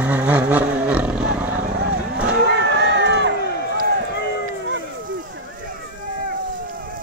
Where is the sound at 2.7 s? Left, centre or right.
Right.